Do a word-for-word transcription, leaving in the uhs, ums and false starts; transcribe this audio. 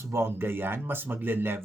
Bongga yan, mas magle-level.